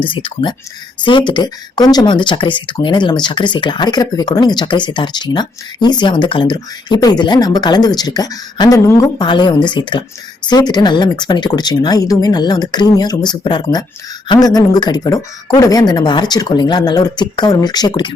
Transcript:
சேர்த்துக்கோங்க. சேர்த்துட்டு கொஞ்சமா வந்து சர்க்கரை சேர்த்துக்கோங்க. ஏன்னா இதுல நம்ம சர்க்கரை சேர்க்கல. அரைக்கிறப்பவே கூட நீங்க சர்க்கரை சேர்த்து அரைச்சிட்டிங்கன்னா ஈஸியா வந்து கலந்துரும். இப்போ இதுல நம்ம கலந்து வச்சிருக்க அந்த நுங்கும் பாலையும் வந்து சேர்த்துக்கலாம். சேர்த்துட்டு நல்லா மிக்ஸ் பண்ணிட்டு குடிச்சிங்கன்னா இதுவுமே நல்லா வந்து க்ரீமியா ரொம்ப சூப்பரா இருக்குங்க. அங்கங்க நுங்கு கடிப்படும். கூடவே அந்த நம்ம அரைச்சிருக்கோம் இல்லைங்களா, அது நல்லா ஒரு திக்கா ஒரு மில்க் ஷேக் குடிக்கிற.